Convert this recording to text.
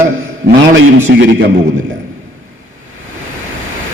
നാളെയും സ്വീകരിക്കാൻ പോകുന്നില്ല.